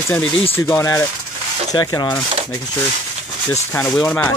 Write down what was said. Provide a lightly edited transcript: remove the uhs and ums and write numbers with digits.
It's going to be these two going at it, checking on them, making sure, just kind of wheeling them out.